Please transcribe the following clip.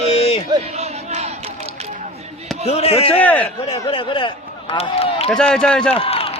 그래. 그렇지. 그래, 그래, 그래. 아. 괜찮아, 괜찮아, 괜찮아.